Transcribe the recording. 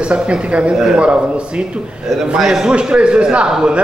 Você sabe que antigamente quem morava no sítio vinha duas, três vezes na rua, né?